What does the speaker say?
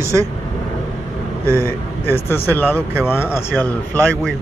Este es el lado que va hacia el flywheel.